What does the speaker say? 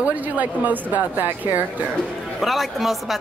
What did you like the most about that character? What I like the most about